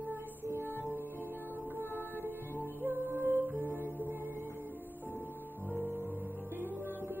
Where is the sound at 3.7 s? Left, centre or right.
Left.